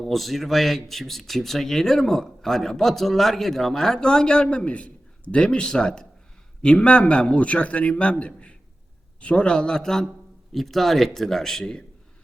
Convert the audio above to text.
O zirveye kimse gelir mi? Hani Batılılar gelir ama Erdoğan gelmemiş. Demiş zaten. İnmem ben bu uçaktan inmem demiş. Sonra Allah'tan iptal ettiler şeyi.